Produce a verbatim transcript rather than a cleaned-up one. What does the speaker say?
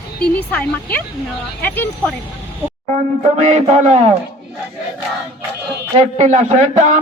তিনি সাইমাকে অ্যাটেন্ড করেন না। তুমি বলো, একটি লাশের দাম।